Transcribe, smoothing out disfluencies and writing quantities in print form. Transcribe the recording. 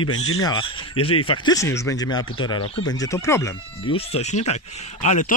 Będzie miała. Jeżeli faktycznie już będzie miała 1,5 roku, będzie to problem. Już coś nie tak. Ale to